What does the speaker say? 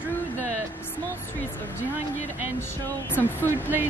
Through the small streets of Cihangir and show some food places.